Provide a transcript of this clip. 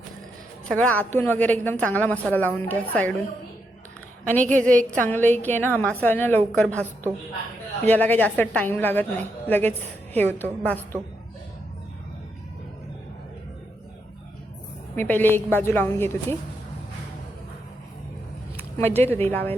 सगळं आतून वगैरे एकदम चांगला मसाला लावून घ्या साईडून. आणि एक हे जे एक चांगलं आहे की आहे ना, हा मासा ना लवकर भाजतो, म्हणजे याला काही जास्त टाईम लागत नाही, लगेच हे होतो, भाजतो. मी पहिले एक बाजू लावून घेत होती, मज्जा येत होती लावायला.